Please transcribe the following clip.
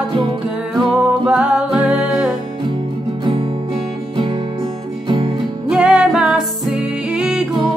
Druge obale. Njema si iglu.